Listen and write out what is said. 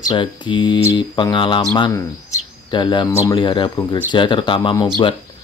Bagi pengalaman dalam memelihara burung gereja, terutama membuat